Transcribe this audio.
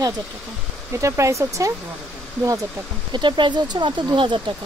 1000 টাকা। এটার প্রাইস হচ্ছে 2000 টাকা। এটার প্রাইস হচ্ছে মাত্র 2000 টাকা।